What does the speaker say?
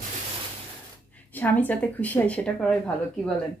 স্বামী যাতে খুশি হয় সেটা করাই ভালো, কি বলেন?